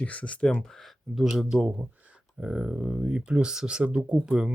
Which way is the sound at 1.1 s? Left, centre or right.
Centre.